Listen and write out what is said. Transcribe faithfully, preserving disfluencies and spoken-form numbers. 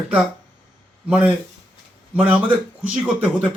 একটা মানে মানে আমাদের খুশি করতে হতে।